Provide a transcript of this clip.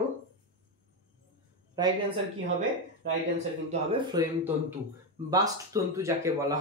Right answer কি হবে? Right answer কিন্তু হবে ফ্লোয়েম তন্তু, বাস্ট তন্তু যাকে বলা।